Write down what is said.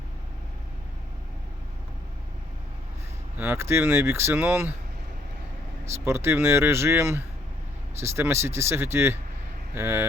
Активний біксенон, спортивний режим, система City Safety.